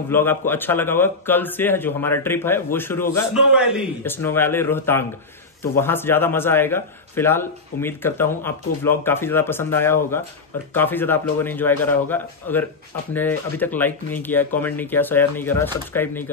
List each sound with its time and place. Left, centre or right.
0.1 s a man's voice: centre